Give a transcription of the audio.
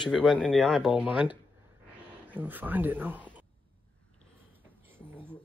If it went in the eyeball, mind. I can find it now.